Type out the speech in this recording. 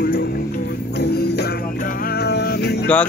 Gag.